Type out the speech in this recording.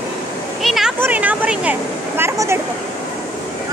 ஏய் நான் போறேன், நான் போறேங்க, வரும்போது எடுப்போம்.